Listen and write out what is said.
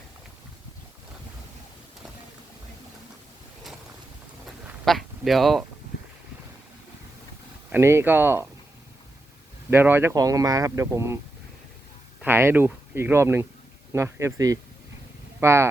ไปเดี๋ยว อันนี้ก็ เดี๋ยวรอเจ้าของเข้ามาครับ เดี๋ยวผมถ่ายให้ดูอีกรอบหนึ่งเนาะ FC ว่า